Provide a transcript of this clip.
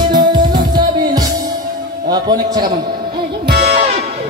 Ponek sa kamang.